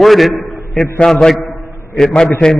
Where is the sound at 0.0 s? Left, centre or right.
Centre.